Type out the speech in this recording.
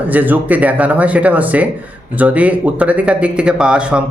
যে যুক্তি দেখানো হয় সেটা হচ্ছে, যদি উত্তরাধিকার দিক থেকে পাওয়া